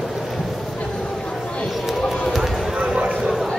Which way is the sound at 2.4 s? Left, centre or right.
Right.